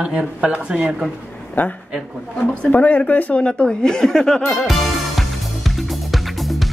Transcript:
Palakas ng aircon. Ah? Aircon. Paano aircon yung sauna to eh?